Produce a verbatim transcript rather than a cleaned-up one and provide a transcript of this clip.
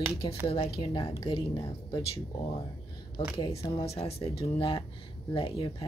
You can feel like you're not good enough, but you are. Okay, so Most High said, do not let your past.